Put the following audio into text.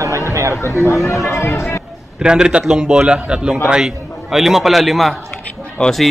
300 tatlong bola, tatlong try. Ay, lima pala, lima. O, si